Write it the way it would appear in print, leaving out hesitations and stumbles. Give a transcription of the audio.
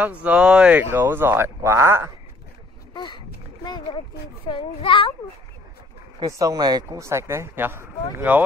Rồi, gấu giỏi quá. Bây giờ thì xuống dốc. Cái sông này cũng sạch đấy nhỉ? Gấu.